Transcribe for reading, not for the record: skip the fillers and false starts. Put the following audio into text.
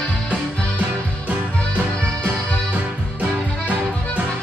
(no speech)